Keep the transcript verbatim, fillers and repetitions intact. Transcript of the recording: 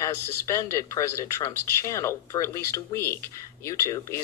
Has suspended President Trump's channel for at least a week. YouTube is.